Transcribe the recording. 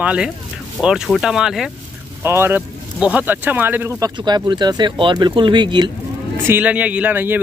माल है और छोटा माल है और बहुत अच्छा माल है, बिल्कुल पक चुका है पूरी तरह से और बिल्कुल भी सीलन या गीला नहीं है।